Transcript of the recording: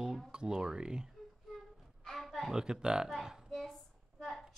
Glory. Look at that.